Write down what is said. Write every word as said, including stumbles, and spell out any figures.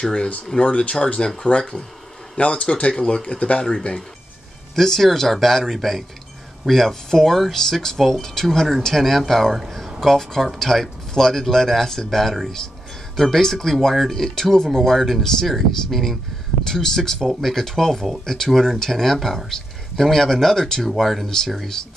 Is in order to charge them correctly. Now let's go take a look at the battery bank. This here is our battery bank. We have four six volt, two hundred ten amp hour golf cart type flooded lead acid batteries. They're basically wired, two of them are wired into series, meaning two six volt make a twelve volt at two hundred ten amp hours. Then we have another two wired into series,